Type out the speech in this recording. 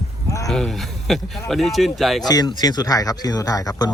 เออ วันนี้ชื่นใจครับ ซีนสุดท้ายครับซีนสุดท้ายครับเพิ่น